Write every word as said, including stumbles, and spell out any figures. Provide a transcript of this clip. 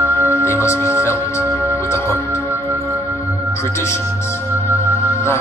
They must be felt with the heart. Traditions.